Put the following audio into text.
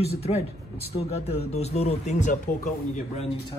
Use the thread. It's still got those little things that poke out when you get brand new tires.